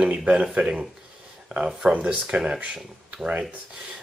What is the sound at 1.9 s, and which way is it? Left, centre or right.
Speech, right.